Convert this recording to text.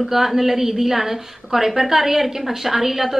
കൊടുക്കുക എന്നുള്ള രീതിയിലാണ്. കുറെ പേർക്ക് അറിയായിരിക്കും, പക്ഷെ അറിയില്ലാത്ത.